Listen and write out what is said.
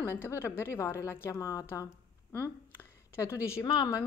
Potrebbe arrivare la chiamata. Cioè tu dici, mamma.